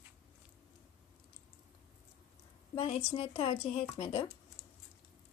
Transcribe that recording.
Ben içine tercih etmedim.